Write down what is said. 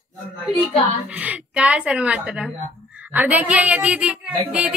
का शर्मात रहा। और देखिए ये दीदी।